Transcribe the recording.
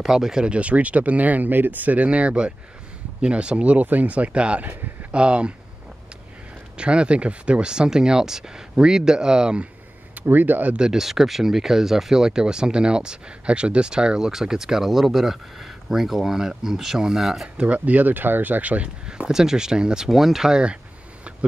I probably could have just reached up in there and made it sit in there, but you know, some little things like that. Trying to think if there was something else. Read the description, because I feel like there was something else. Actually, this tire looks like it's got a little bit of wrinkle on it. I'm showing that. The other tires, actually, that's interesting. That's one tire.